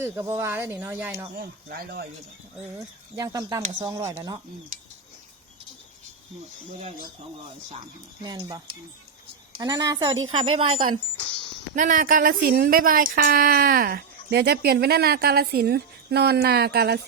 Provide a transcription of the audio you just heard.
ซื้อกับบ่ว่าแล้วนี่เนาะยายเนาะ เออหลายร้อยอยู่ดอก เออยังต่ำๆกับ200แล้วเนาะ อืมบ่ได้รถ200 300 แม่นบ่ อันนานาสวัสดีค่ะบ๊ายบายก่อน นานากาลสินธุ์บ๊ายบายค่ะ เดี๋ยวจะเปลี่ยนเป็นนานากาลสินธุ์นอนนากาล